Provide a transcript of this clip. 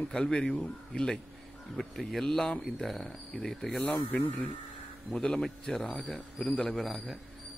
கல்வியறிவும் இல்லை. இவற்றையெல்லாம் வென்று முதலமைச்சராக பெருந்தலைவராக.